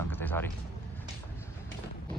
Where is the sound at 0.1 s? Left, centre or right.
Centre.